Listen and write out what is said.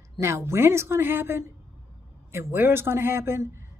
Now, when it's going to happen and where it's going to happen,